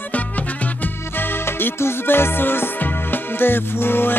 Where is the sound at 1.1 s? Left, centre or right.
Left.